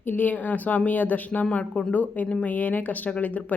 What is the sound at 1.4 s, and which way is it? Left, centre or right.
Speech, left.